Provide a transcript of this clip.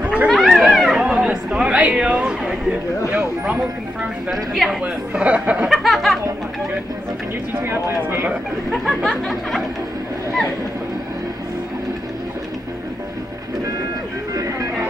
Oh, this dog. Yo, Rummel confirms better than Will Webb. Oh my goodness. Can you teach me how to play this game?